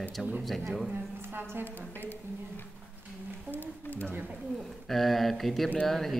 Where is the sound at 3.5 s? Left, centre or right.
Left.